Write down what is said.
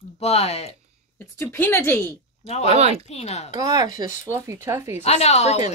But it's too peanutty. No, I like peanut. Gosh, this Fluffy Tuffies. I know.